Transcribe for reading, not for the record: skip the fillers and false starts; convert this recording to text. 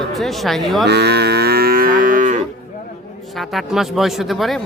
হচ্ছে শাহিওয়াল 7-8 মাস বয়স হতে পারে।